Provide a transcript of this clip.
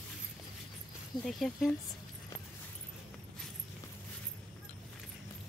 देखिए फ्रेंड्स।